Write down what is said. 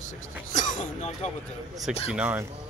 69.